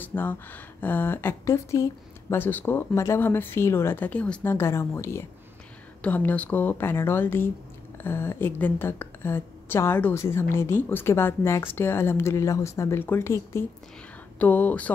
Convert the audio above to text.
हुस्ना active थी, बस उसको मतलब हमें फ़ील हो रहा था कि हुस्ना गर्म हो रही है, तो हमने उसको पैनाडोल दी। एक दिन तक 4 डोसेज़ हमने दी। उसके बाद नेक्स्ट डे अल्हम्दुलिल्लाह हुस्ना बिल्कुल ठीक थी। तो।